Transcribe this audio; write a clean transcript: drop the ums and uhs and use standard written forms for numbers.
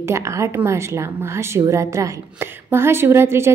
येत्या 8 मार्चला महाशिवरात्र आहे. महाशिवरात्रीच्या